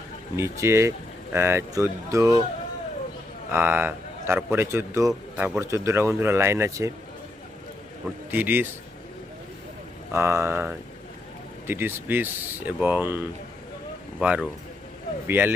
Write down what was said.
নিচে 14, আর তারপরে 14, তারপরে 14টা বন্ধুরা লাইন আছে। 30 পিস এবং 12, 42।